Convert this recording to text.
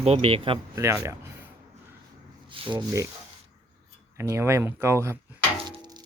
โบเบรกครับแล้วแล้ว ตัวเบรก อันนี้เอาไว้หมองเก่าครับ